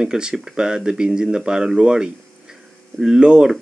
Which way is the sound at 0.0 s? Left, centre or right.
Centre.